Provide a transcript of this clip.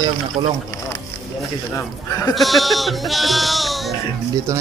Yung nakulong. Oo. Yan na si Saddam. Ayan, dito na.